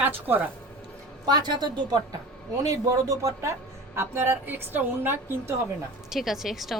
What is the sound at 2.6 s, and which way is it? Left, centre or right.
Speech, right.